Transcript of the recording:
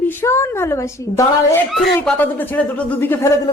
ভীষণ ভালোবাসি। দাঁড়াও, এক্ষুনি এই পাতা দুটো ছেড়ে দুটো দুদিকে ফেলে দিলে।